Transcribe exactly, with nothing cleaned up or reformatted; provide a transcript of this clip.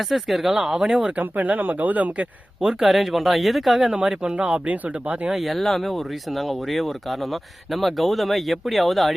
SSK இருக்கான்ல, அவனே ஒரு கம்பெனியில் நம்ம கௌதமுக்கு ஒர்க் அரேஞ்ச் பண்ணுறான். எதுக்காக அந்த மாதிரி பண்ணுறான் அப்படின்னு சொல்லிட்டு பார்த்தீங்கன்னா எல்லாமே ஒரு ரீசன் தாங்க. ஒரே ஒரு காரணம் தான், நம்ம கௌதமை எப்படியாவது அடி.